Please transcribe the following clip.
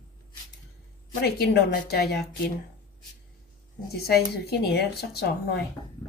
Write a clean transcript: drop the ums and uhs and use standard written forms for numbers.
บ่ได้กินโดนละจ้ะ อยากกิน มันสิใส่ซูกินี่สักสองหน่วย